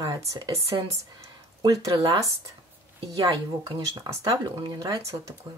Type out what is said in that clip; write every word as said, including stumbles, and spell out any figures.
Нравится Essence Ultra Last. Я его, конечно, оставлю. Он мне нравится вот такой.